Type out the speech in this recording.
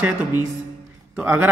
है तो 20। तो अगर